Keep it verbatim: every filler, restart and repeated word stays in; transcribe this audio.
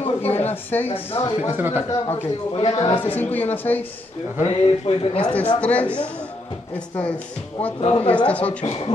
Y una seis. Este, este no ataca. Ok. Este es cinco y una seis. Este es tres. Esta es cuatro y este es ocho.